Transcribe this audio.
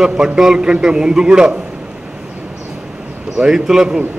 14 కంటే ముందు కూడా రైతులకు.